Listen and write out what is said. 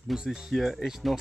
Muss ich hier echt noch